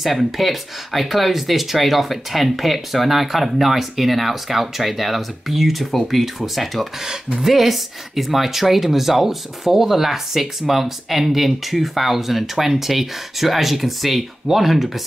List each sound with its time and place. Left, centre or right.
0.0 s speech: centre